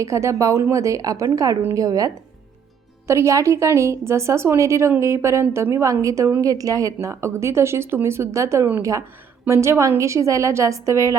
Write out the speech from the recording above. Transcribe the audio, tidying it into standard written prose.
एखाद्या बाउलमध्ये आपण काढून घेऊयात. तर या ठिकाणी जसा सोनेरी रंग येईपर्यंत मी वांगी तळून घेतली आहेत ना, अगदी तशीच तुम्हीसुद्धा तळून घ्या, म्हणजे वांगी शिजायला जास्त वेळ.